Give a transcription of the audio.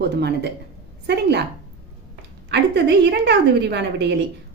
போதுமானது. சரிங்களா? அடுத்தது இரண்டாவது விரிவான விடையளி.